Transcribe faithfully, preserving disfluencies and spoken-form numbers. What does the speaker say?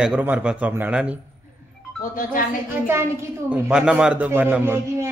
करो, हमारे पास तो आपने आना नहीं। वो तो अचानक ही अचानक ही तू बहाना मार दो, बहाना मार।